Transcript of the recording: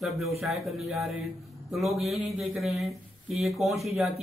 सब व्यवसाय करने जा रहे हैं। तो लोग ये नहीं देख रहे हैं कि ये कौन सी जाति।